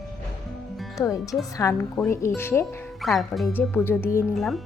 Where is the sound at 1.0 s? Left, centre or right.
Centre.